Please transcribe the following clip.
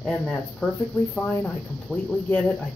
And that's perfectly fine. I completely get it. I